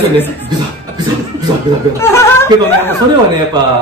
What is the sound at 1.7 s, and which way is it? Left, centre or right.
Speech, centre.